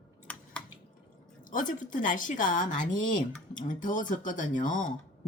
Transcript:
어제부터 날씨가 많이 더워졌거든요.